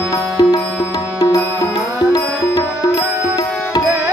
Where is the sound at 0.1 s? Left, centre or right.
Left.